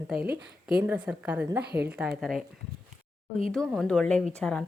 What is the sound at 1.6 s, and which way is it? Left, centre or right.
Speech, right.